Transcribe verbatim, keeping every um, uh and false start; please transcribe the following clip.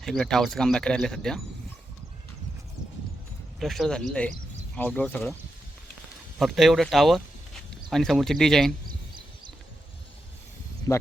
इकडे टावरचं काम बाकी राहिलं सध्या. प्लास्टर झालेलं आहे आउटडोअर सगळं, फक्त एवढं टावर आणि समोरची डिझाईन.